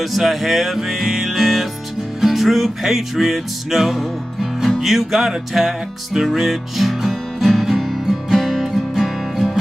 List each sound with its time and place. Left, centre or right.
0.0 s music: centre